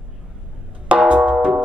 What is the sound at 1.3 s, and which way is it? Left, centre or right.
Music, right.